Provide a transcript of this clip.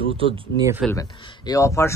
দ্রুত নিয়ে ফেলবেন এই অফার।